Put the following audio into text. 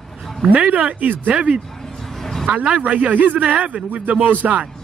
Neither is David alive right here. He's in heaven with the Most High.